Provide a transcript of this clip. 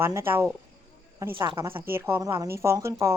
วันนะเจ้า วันตี้ 3 ก็มาสังเกตผ่อมันว่ามันมีฟองขึ้นก่อ